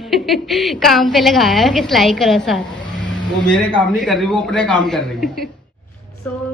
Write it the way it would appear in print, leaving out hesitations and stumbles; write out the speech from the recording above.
काम पे लगाया है कि सिलाई करो साथ। वो मेरे काम नहीं कर रही, वो अपने काम कर रही है।